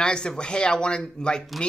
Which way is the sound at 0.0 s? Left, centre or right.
Left.